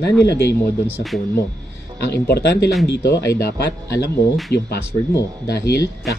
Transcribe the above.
Na nilagay mo doon sa phone mo. Ang importante lang dito ay dapat alam mo yung password mo dahil